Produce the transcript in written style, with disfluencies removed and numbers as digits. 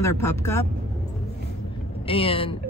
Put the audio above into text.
Their pup cup. And